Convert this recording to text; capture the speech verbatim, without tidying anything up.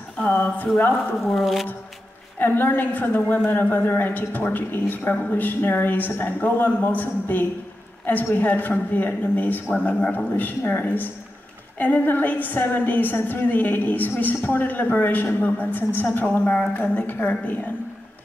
Uh, throughout the world, and learning from the women of other anti-Portuguese revolutionaries of Angola and Mozambique, as we had from Vietnamese women revolutionaries. And in the late seventies and through the eighties, we supported liberation movements in Central America and the Caribbean.